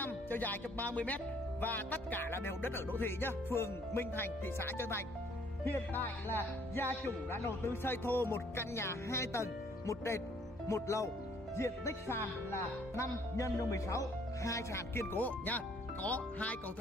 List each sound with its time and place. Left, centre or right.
0.0 s music: left
7.1 s speech: left
15.1 s speech: left